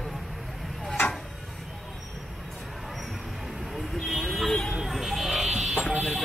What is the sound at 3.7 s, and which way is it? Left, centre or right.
Vehicle, centre.